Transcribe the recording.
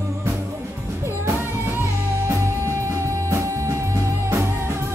Here I am.